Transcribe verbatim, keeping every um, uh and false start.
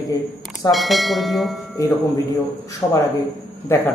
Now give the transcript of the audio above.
Subscribe করে দিও এইরকম ভিডিও সবার আগে দেখার।